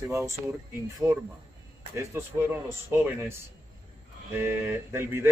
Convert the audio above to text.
Cibao Sur informa. Estos fueron los jóvenes del video.